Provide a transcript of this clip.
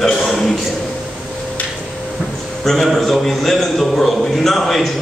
Better than we can. Remember, though we live in the world, we do not wage